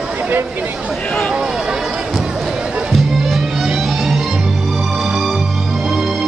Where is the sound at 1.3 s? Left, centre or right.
Centre.